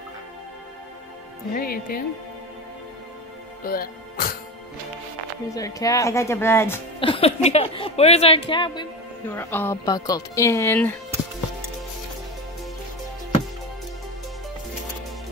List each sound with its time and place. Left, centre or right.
1.5 s speech: centre
3.6 s speech: centre
5.5 s speech: centre